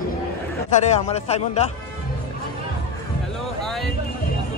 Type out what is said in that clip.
सारे हमारे साइमन दा। Hello, hi.